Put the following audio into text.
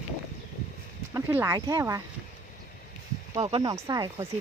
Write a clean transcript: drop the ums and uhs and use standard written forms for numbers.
มันคือหลายแท้วะ เว้ากับน้องชายข้อยสิ